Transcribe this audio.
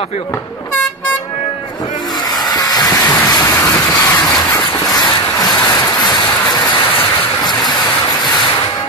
Fiu.